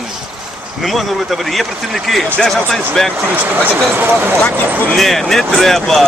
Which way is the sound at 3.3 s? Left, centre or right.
Right.